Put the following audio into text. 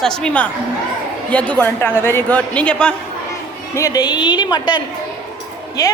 சஷ்மிமா egg கொண்டுட்டாங்க. Very good. நீங்கப்பா? நீங்கள் daily mutton. ஏன்?